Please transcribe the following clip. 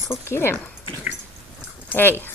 Go get him. Hey.